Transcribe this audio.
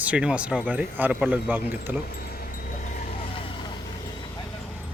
శ్రీనివాసరావు గారి ఆరుపళ్ళ విభాగం గిత్తలు.